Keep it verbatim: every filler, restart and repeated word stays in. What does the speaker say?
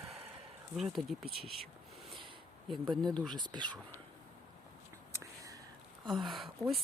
Вже тоді підчищу. Якби не дуже спішу. А ось.